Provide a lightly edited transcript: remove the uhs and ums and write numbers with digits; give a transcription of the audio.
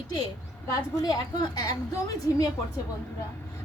গাছগুলি এখন একদমই ঝিমিয়ে পড়ছে বন্ধুরা।